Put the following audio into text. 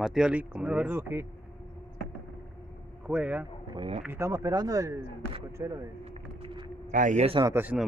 Mattioli, como Verduzqui. Juega. Y estamos esperando el bizcochuelo de. Ah, y Elsa nos está haciendo.